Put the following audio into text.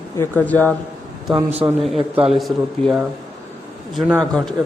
1341 રૂપિયા. જુનાગઢ.